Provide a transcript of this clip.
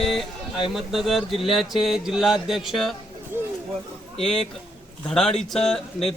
अहमदनगर जिल्ह्याचे जिल्हाध्यक्ष, एक धडाडीचं.